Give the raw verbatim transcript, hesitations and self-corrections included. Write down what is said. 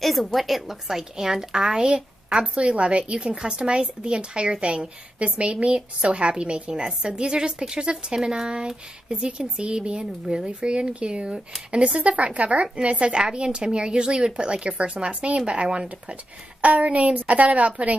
Is what it looks like, and I absolutely love it. You can customize the entire thing. This made me so happy making this. So these are just pictures of Tim and I, as you can see, being really freaking cute. And this is the front cover, and it says Abby and Tim here. Usually you would put like your first and last name, but I wanted to put our names. I thought about putting